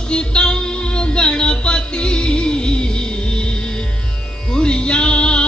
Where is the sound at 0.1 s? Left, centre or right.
Left.